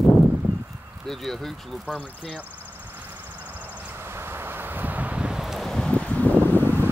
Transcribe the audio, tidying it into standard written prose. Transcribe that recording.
Build you a hooch, a little permanent camp.